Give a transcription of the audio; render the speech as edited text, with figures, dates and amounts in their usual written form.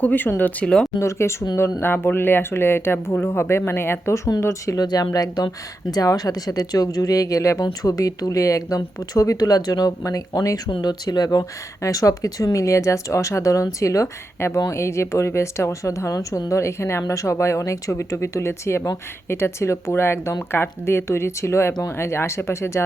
খুবই সুন্দর ছিল। সুন্দরকে সুন্দর না বললে আসলে এটা ভুল হবে, মানে এত সুন্দর ছিল যে আমরা একদম যাওয়ার সাথে সাথে চোখ জুড়িয়ে গেল এবং ছবি তুলে একদম ছবি তোলার জন্য মানে অনেক সুন্দর ছিল এবং সব কিছু মিলিয়ে জাস্ট অসাধারণ ছিল। এবং এই যে পরিবেশটা অসাধারণ সুন্দর, এখানে আমরা সবাই অনেক ছবি টবি তুলেছি এবং এটা ছিল পুরা একদম কাঠ দিয়ে তৈরি ছিল এবং আশেপাশে যা।